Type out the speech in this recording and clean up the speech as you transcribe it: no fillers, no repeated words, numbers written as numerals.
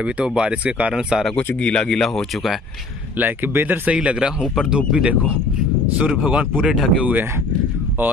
अभी तो बारिश के कारण सारा कुछ गीला गीला हो चुका है। लाइक वेदर सही लग रहा है, ऊपर धूप भी देखो, सूर्य भगवान पूरे ढके हुए हैं। और।